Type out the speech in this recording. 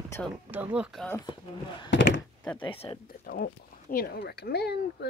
To the look of that they said they don't, you know, recommend, but.